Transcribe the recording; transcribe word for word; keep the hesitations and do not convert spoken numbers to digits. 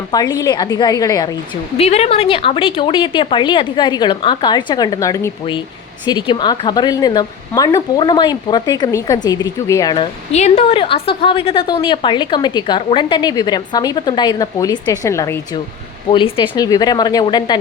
പള്ളിയിലെ അധികാരികളെ അറിയിച്ചു. വിവരമറിഞ്ഞ് അവിടേക്ക് ഓടിയെത്തിയ പള്ളി അധികാരികളും ആ കാഴ്ച കണ്ട് നടുങ്ങിപ്പോയി. ശരിക്കും ആ ഖബറിൽ നിന്നും മണ്ണ് പൂർണ്ണമായും പുറത്തേക്ക് നീക്കം ചെയ്തിരിക്കുകയാണ്. എന്തോ ഒരു അസ്വാഭാവികത തോന്നിയ പള്ളി കമ്മിറ്റിക്കാർ ഉടൻ തന്നെ വിവരം സമീപത്തുണ്ടായിരുന്ന പോലീസ് സ്റ്റേഷനിൽ അറിയിച്ചു. പോലീസ് സ്റ്റേഷനിൽ വിവരമറിഞ്ഞ ഉടൻ തന്നെ.